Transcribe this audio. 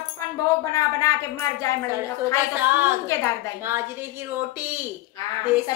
56 भोग बना बना के मर जाए मड़ैया, खाई तो सूंघ के धर दई। बाजरे की रोटी, हाँ, देसी।